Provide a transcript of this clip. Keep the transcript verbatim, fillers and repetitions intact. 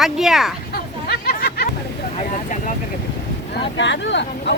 భాగ్య. కాదు.